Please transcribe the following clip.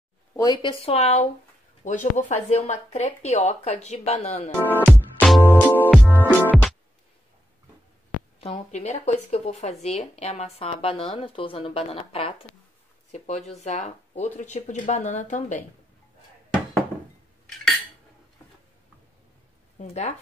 Oi, pessoal! Hoje eu vou fazer uma crepioca de banana. Então, a primeira coisa que eu vou fazer é amassar uma banana. Estou usando banana prata. Você pode usar outro tipo de banana também. Um garfo.